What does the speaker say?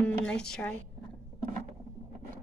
Nice try.